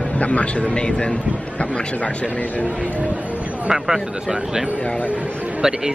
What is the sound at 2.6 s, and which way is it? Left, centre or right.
Speech, right.